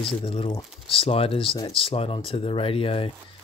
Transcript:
These are the little sliders that slide onto the radio.